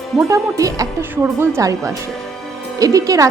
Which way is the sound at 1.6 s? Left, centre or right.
Right.